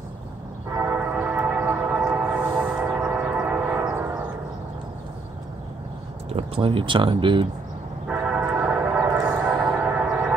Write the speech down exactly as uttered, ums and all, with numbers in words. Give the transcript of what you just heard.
Got plenty of time, dude.